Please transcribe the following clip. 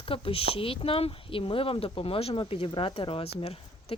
Пишіть нам, і ми вам допоможемо підібрати розмір.